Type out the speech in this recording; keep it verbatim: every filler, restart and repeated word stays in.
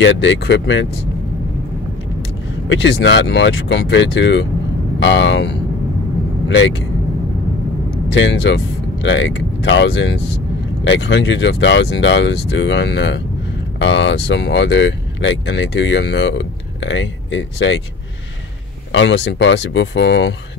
Get the equipment, which is not much compared to um like tens of like thousands, like hundreds of thousand dollars to run uh, uh some other like an Ethereum node, right? It's like almost impossible for.